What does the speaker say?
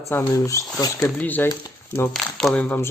Wracamy już troszkę bliżej. No powiem Wam, że